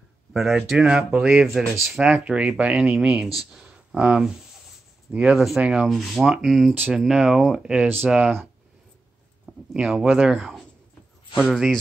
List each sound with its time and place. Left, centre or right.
0.3 s speech: centre
2.0 s speech: centre
5.9 s speech: centre
9.5 s speech: centre
10.3 s speech: centre